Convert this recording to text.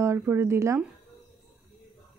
দেওয়ার পরে দিলাম।